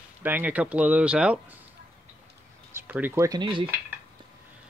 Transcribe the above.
Bang a couple of those out. It's pretty quick and easy.